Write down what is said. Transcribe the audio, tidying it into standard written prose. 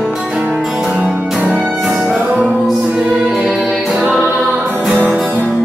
So sing on.